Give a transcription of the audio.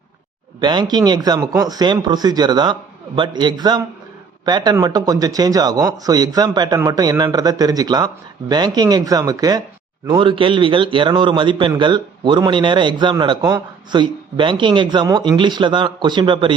Banking எக்ஸாமுக்கும் same procedure தான். But exam pattern மட்டும் கொஞ்சம் சேஞ்ச் ஆகும். So exam pattern மட்டும் என்னன்றதை தெரிஞ்சுக்கலாம். பேங்கிங் எக்ஸாமுக்கு 100 கேள்விகள், 200 மதிப்பெண்கள், 1 மணி நேரம் எக்ஸாம் நடக்கும். ஸோ பேங்கிங் எக்ஸாமும் இங்கிலீஷில் தான் கொஷின் பேப்பர்.